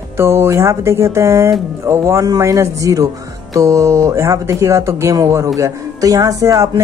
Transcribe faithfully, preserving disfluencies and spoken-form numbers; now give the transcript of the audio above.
तो यहाँ पे देखते हैं one minus zero, तो यहाँ पे देखिएगा तो गेम ओवर हो गया। तो यहाँ से आपने।